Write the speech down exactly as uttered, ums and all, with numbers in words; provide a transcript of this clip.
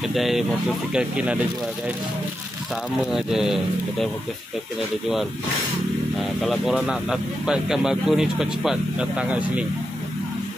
Kedai motosikal Kin ada jual guys. Sama aja, kedai motosikal Kin ada jual. Ha, kalau korang nak dapatkan bakul ni, cepat-cepat datang kat sini.